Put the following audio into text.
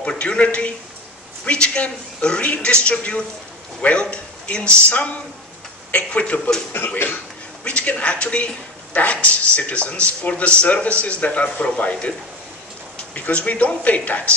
Opportunity which can redistribute wealth in some equitable way, which can actually tax citizens for the services that are provided, because we don't pay taxes.